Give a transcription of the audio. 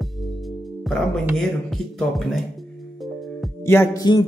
Pra banheiro, que top, né? E aqui